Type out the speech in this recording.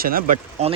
না, বাট অনেক।